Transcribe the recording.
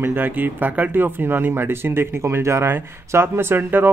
मिल जाएगी, faculty of यूनानी medicine देखने को मिल जा रहा है, साथ में सेंटर ऑफ।